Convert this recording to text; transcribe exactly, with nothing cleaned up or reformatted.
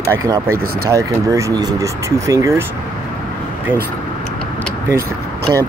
I can operate this entire conversion using just two fingers. Pinch, pinch the clamp.